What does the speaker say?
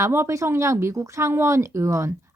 암호화폐 성향 미국 상원 의원.